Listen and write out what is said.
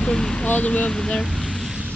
From all the way over there.